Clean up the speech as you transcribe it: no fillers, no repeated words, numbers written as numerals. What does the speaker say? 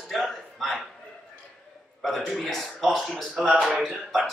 Derleth, my rather dubious posthumous collaborator, but